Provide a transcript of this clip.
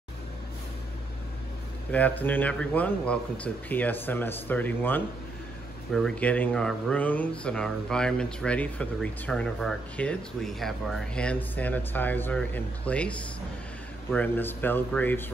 Good afternoon, everyone. Welcome to PSMS 31, where we're getting our rooms and our environments ready for the return of our kids. We have our hand sanitizer in place. We're in Miss Belgrave's